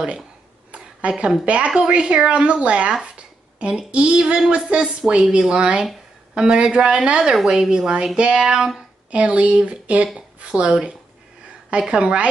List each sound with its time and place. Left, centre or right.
0.7 s a sound: right
1.4 s speech: right; by 8.8 s centre
9.1 s speech: right